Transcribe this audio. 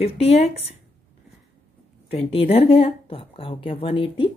50x, 20 इधर गया तो आपका हो गया 180।